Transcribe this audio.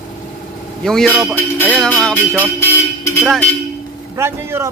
Yung Europa, ayan mga kabisyo. Brand new Europa.